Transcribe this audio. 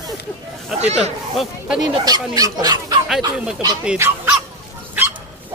At ito, oh, kanino to, kanino to? Ah, ito yung magkapatid.